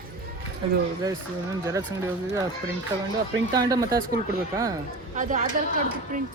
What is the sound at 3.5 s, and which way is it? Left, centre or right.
Speech, centre.